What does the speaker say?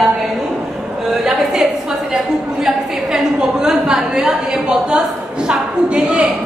Avè nou. Y ap eseye dispanse dè kou pou nou, y ap eseye fè nou konprann valè e enpòtans chak kou genyen.